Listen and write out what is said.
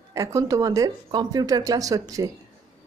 এখন তোমাদের computer class হচ্ছে।